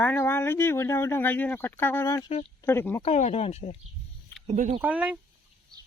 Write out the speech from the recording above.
આને વા લઈ જઈ, વડા વડા ગાડીના કટકા કરવાના છે, થોડીક મકાઈ વાઢવાની છે, એ બધું કરી લઈ.